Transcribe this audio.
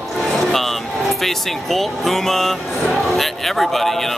Facing Polt, Puma, everybody, you know.